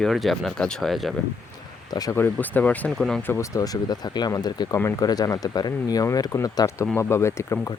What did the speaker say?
যে আপনার কাজ হয়ে যাবে। তো আশা করি বুঝতে পারছেন। কোনো অংশ বুঝতে অসুবিধা থাকলে আমাদেরকে কমেন্ট করে জানাতে পারেন। নিয়মের কোনো তারতম্য বা ব্যতিক্রম।